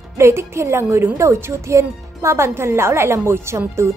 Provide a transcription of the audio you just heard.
Đế Thích Thiên là người đứng đầu chư thiên, mà bản thân lão lại là một trong tứ.